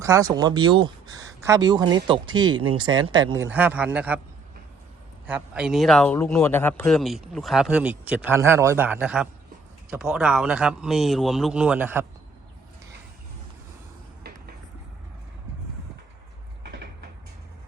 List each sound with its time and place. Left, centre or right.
0.0 s a man's voice: centre
5.2 s a man's voice: centre
14.3 s a sound: right